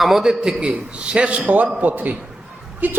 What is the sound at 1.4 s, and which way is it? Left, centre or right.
A man's voice, right.